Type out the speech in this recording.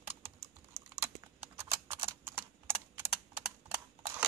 (no speech)